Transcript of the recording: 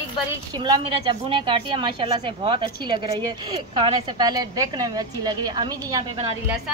बारीक शिमला मिर्च अब्बू ने काटी है, माशाल्लाह से बहुत अच्छी लग रही है, खाने से पहले देखने में अच्छी लग रही है। अम्मी जी यहाँ पे बना रही लहसुन।